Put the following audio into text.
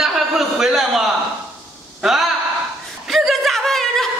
还会回来吗？啊？这可咋办呀？这。